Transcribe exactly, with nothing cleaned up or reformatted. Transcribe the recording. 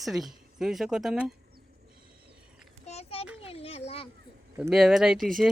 જોઈ શકો તમે, તો બે વેરાયટી છે.